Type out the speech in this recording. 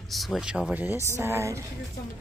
Switch over to this side.